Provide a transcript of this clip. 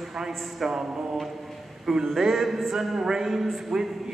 Christ our Lord, who lives and reigns with